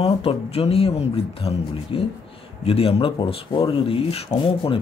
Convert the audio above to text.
তর্জনী এবং বৃদ্ধাঙ্গুলিকে যদি আমরা পরস্পর যদি সমকোণে।